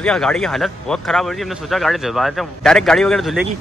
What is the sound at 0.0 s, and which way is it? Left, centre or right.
A man's voice, centre.